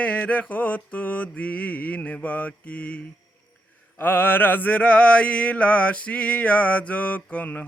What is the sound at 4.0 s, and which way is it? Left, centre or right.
Mantra, left.